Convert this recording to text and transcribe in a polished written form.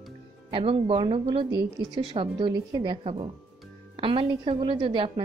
এবং বর্ণগুলো দিয়ে কিছু শব্দ লিখে দেখাবো। আমার লেখাগুলো যদি আপনাদের